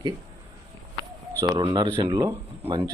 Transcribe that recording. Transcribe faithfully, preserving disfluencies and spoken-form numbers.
So రెండున్నర సెంట్లో మంచి.